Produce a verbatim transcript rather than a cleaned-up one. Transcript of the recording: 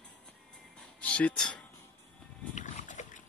Shit.